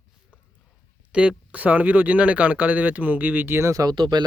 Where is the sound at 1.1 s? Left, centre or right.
Centre.